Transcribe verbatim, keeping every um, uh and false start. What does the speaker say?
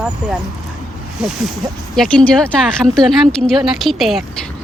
ก็เตือน อย่ากินเยอะจ้าคำเตือนห้ามกินเยอะนะขี้แตก